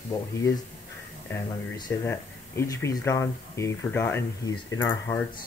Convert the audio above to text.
Well, he is, and let me re-say that. AGP's gone. He ain't forgotten. He's in our hearts.